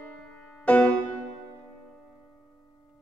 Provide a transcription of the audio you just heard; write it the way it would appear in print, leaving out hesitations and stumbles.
(no speech)